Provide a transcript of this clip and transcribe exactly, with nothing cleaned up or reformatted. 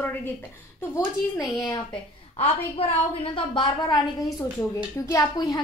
Product दिखता है, तो वो चीज़ नहीं है यहाँ पे। आप एक बार आओगे ना तो आप बार बार आने का ही सोचोगे, क्योंकि आपको यहाँ।